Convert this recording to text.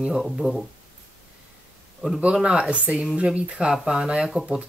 Oboru. Odborná esej může být chápána jako.